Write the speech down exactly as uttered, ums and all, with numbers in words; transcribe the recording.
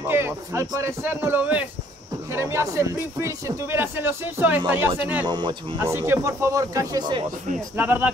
Que al parecer no lo ves. Jeremías Springfield, si estuvieras en Los Simpsons estarías en él. Así que por favor, cállese. La verdad.